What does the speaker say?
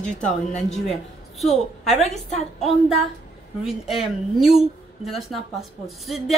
Digital in Nigeria. So I registered under new international passport. So there.